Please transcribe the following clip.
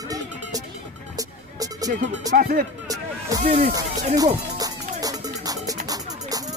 Okay, pass it. It's finish. And go.